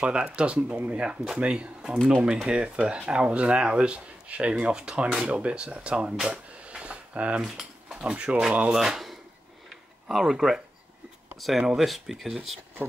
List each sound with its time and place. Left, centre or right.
0.0 s speech: right
6.2 s a sound: centre
7.4 s cutlery: centre
8.0 s speech: right
8.7 s speech: centre
10.2 s speech: centre